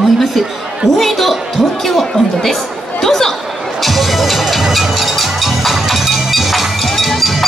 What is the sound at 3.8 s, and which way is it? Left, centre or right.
Music, centre.